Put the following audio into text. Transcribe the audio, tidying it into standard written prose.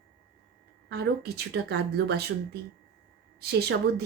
আরও কিছুটা কাঁদল বাসন্তী। শেষ অবধি।